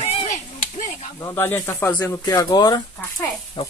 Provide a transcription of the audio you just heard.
Dona Daliane tá fazendo o que agora? Café. É o